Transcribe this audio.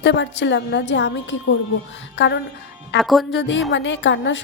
পারছিলাম না যে আমি কি করব, কারণ এখন যদি মানে কান্না।